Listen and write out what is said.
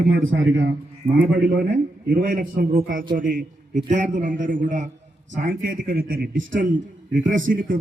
మొట్టమొదటిసారిగా మనబడిలోనే 20 లక్షల రూపాయలతోని విద్యార్థులందరూ కూడా సాంకేతిక విద్యని, డిజిటల్ లిటరసీని.